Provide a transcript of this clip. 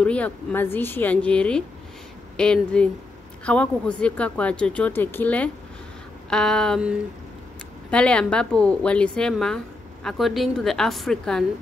Mazishi ya Njeri and hawakuhusika kwa chochote kile. Pale ambapo walisema according to the African.